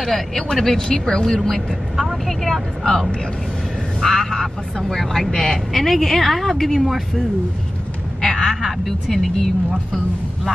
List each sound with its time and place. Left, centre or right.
0.0 s a woman's voice: centre
8.2 s a sound: centre
9.1 s speech: centre